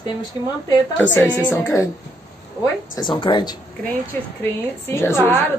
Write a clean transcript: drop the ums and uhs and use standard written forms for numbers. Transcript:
Temos que manter também. Eu sei, vocês são crentes? Oi? Vocês são crentes? Crentes, crentes, sim, Jesus, claro.